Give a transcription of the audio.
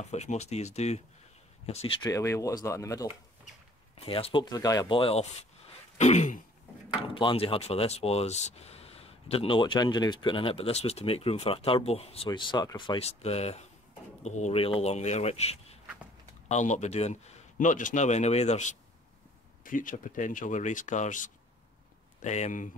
Which most of you do, you'll see straight away, what is that in the middle? Yeah, I spoke to the guy I bought it off. The plans he had for this was, he didn't know which engine he was putting in it, but this was to make room for a turbo, so he sacrificed the whole rail along there, which I'll not be doing. Not just now anyway, there's future potential with race cars.